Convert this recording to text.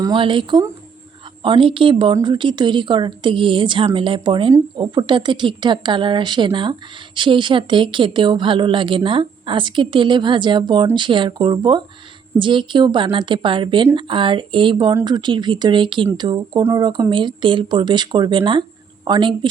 আলাইকুম। অনেকেই বনরুটি তৈরি করতে গিয়ে ঝামেলায় পড়েন, ওপরটাতে ঠিকঠাক কালার আসে না, সেই সাথে খেতেও ভালো লাগে না। আজকে তেলে ভাজা বন শেয়ার করব, যে কেউ বানাতে পারবেন। আর এই বনরুটির ভিতরে কিন্তু কোনো রকমের তেল প্রবেশ করবে না, অনেক।